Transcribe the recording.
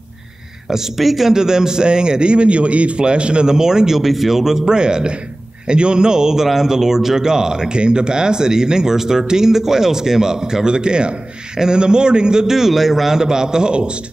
Speak unto them, saying, at even you'll eat flesh, and in the morning you'll be filled with bread. And you'll know that I am the Lord your God. It came to pass at evening, verse 13, the quails came up and covered the camp. And in the morning the dew lay round about the host.